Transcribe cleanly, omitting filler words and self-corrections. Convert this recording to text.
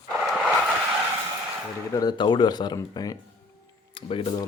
கிட்ட தவிடு வர ஆரம்பிப்பேன். இப்போ கிட்ட.